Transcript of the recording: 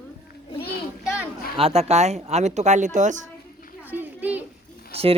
आता काय अमित, तू काय लिहितोस? शिर्डी.